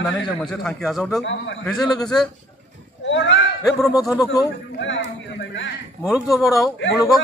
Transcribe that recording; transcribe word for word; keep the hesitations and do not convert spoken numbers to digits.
होननानै जों मोनसे थांखि आजावदों। बेजों लोगोसे बे ब्रह्म धर्मखौ मुलुग दरबाराव मुलुगाव।